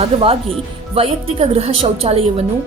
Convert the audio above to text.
ಭಾಗವಾಗಿ ವೈಯಕ್ತಿಕ ಗೃಹ ಶೌಚಾಲಯವನ್ನು.